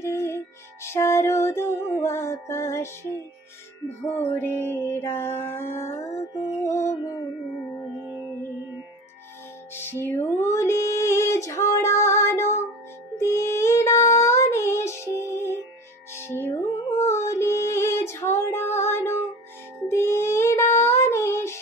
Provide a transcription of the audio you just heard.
শারদ আকাশে ভোরের আগমনী। শিউলি ঝরানো দিনানিশি, শিউলি ঝরানো দিনানিশি।